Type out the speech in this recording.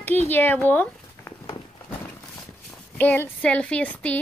Aquí llevo el selfie stick.